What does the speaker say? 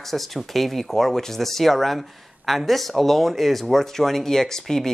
Access to kvCORE, which is the CRM, and this alone is worth joining eXp.